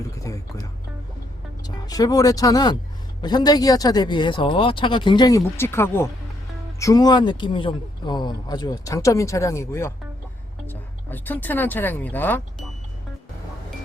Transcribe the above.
이렇게 되어 있고요. 자, 쉐보레 차는 현대기아차 대비해서 차가 굉장히 묵직하고 중후한 느낌이 좀 아주 장점인 차량이고요. 자, 아주 튼튼한 차량입니다.